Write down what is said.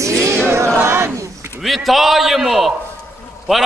Вітаємо!